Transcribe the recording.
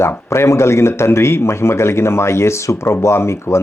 ప్రేమ కలిగిన తండ్రి, మహిమ కలిగిన మా యేసు ప్రభువా, మీకు.